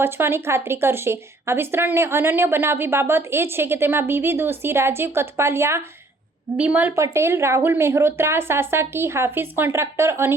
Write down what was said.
પહોંચવાની ખાતરી કરશે. આ વિસ્તરણને અનન્ય બનાવતી બાબત એ છે કે તેમાં બીવી દોશી, રાજીવ કથપાલિયા, બિમલ પટેલ, રાહુલ મેહરોત્રા, સાસાકી, હાફિઝ કોન્ટ્રાક્ટર અને